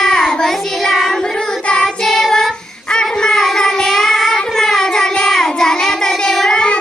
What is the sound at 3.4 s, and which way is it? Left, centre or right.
Child singing, centre.